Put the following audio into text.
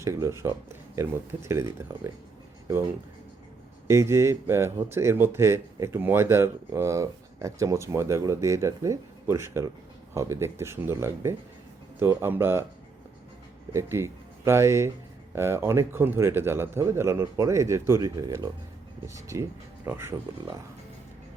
সেগুলো সব এর মধ্যে ছেড়ে দিতে হবে। এবং এই যে হচ্ছে এর মধ্যে একটু ময়দার এক চামচ ময়দাগুলো দিয়ে রাখলে পরিষ্কার হবে, দেখতে সুন্দর লাগবে। তো আমরা একটি প্রায় অনেকক্ষণ ধরে এটা জ্বালাতে হবে। জ্বালানোর পরে এই যে তৈরি হয়ে গেল মিষ্টি রসগোল্লা।